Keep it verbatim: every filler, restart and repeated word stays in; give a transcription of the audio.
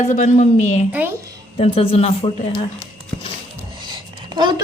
आजोबा आणि मम्मी आहे, त्यांचा जुना फोटो आहे हा.